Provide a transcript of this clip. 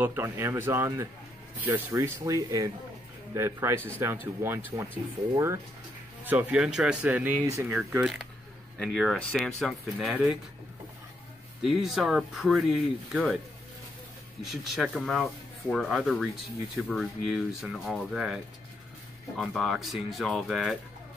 Looked on Amazon just recently, and the price is down to $124. So if you're interested in these and you're good and you're a Samsung fanatic, these are pretty good. You should check them out for other YouTuber reviews and all that, unboxings, all that.